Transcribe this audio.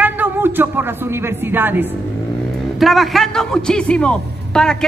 Mucho por las universidades, trabajando muchísimo para que